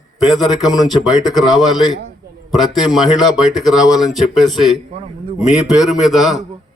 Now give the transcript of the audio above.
పేదరికం నుంచి బయటకు రావాలి, ప్రతి మహిళ బయటకు రావాలని చెప్పేసి మీ పేరు మీద.